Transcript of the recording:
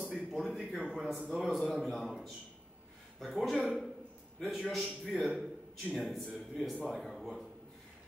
Politike u kojoj nas je doveo Zoran Milanović. Također, reći još dvije činjenice, dvije stvari kako god.